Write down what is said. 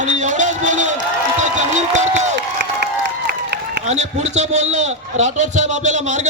आणि एवढंच बोलून इथे जाहीर करतो आणि पुढचं बोलणं राठोड साहेब आपल्याला मार्ग.